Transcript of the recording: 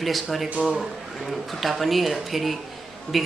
Replace गरेको खुट्टा पनि फेरि।